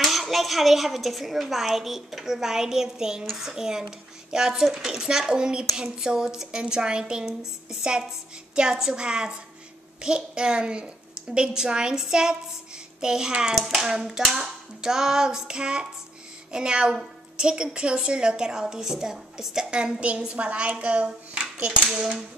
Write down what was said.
I like how they have a different variety of things, and they also, it's not only pencils and drawing things sets. They also have big drawing sets. They have dogs, cats, and now take a closer look at all these things while I go get you.